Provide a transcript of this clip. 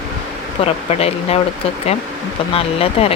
പുറപ്പെടലിന്റെ അവിടേക്കൊക്കെ. അപ്പം നല്ല തിരക്ക്.